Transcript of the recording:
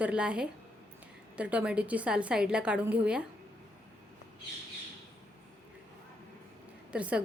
उतरला आहे. तर टोमॅटोची साल साईडला काढून घेऊया. तर.